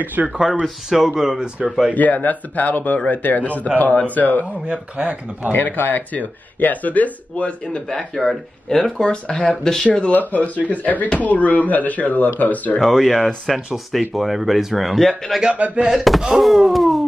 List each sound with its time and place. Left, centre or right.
0.0 s speech: right
0.8 s speech: centre
2.0 s speech: left
4.6 s speech: right
5.5 s speech: left
7.9 s speech: centre
9.0 s speech: centre
10.1 s speech: left
12.8 s speech: centre
15.5 s speech: right
16.0 s speech: centre